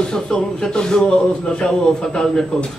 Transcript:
Że to było, oznaczało fatalne